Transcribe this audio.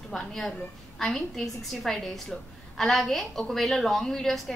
1 ఇయర్లో, I mean 365 డేస్లో. అలాగే ఒకవేళ లాంగ్ వీడియోస్కి.